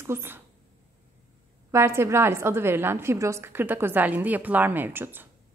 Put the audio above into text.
Vertebralis adı verilen fibroz kıkırdak özelliğinde yapılar mevcut.